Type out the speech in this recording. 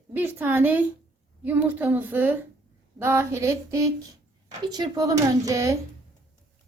Bir tane yumurtamızı dahil ettik. Bir çırpalım önce.